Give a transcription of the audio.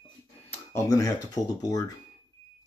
I'm going to have to pull the board.